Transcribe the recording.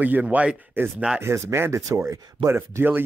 Dillian Whyte is not his mandatory. But if Dillian